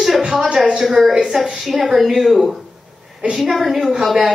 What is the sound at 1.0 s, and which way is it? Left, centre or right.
Speech, centre.